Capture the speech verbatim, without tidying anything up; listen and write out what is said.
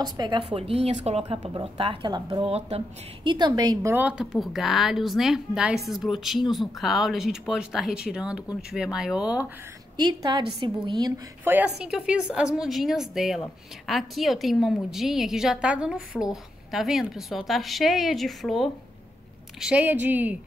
Posso pegar folhinhas, colocar pra brotar, que ela brota. E também brota por galhos, né? Dá esses brotinhos no caule, a gente pode estar retirando quando tiver maior e tá distribuindo. Foi assim que eu fiz as mudinhas dela. Aqui eu tenho uma mudinha que já tá dando flor, tá vendo, pessoal? Tá cheia de flor, cheia de...